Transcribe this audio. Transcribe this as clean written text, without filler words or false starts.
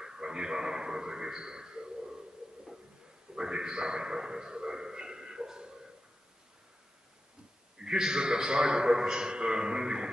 Majd nyilván, amikor az egész rendszer valóban működik, akkor vegyék számításba ezt a lehetőséget és használják. Én készítettem szlájdokat, és itt mindig.